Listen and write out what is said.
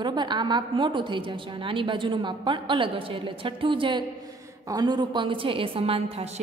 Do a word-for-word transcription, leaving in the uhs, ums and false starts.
બરોબર? આ માપ મોટું થઈ જશે અને આની બાજુનું માપ પણ અલગ હશે, એટલે છઠ્ઠું જે અનુરૂપ અંગ છે એ સમાન થશે.